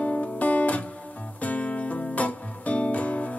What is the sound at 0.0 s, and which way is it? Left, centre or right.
Guitar, left.